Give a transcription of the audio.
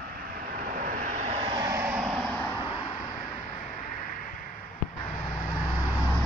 (no speech)